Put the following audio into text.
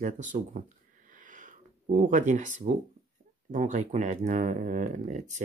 3 secondes. وغادي نحسبو، donc غيكون عندنا.